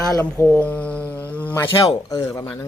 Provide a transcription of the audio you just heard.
ลำโพง Marshall เออประมาณนั้น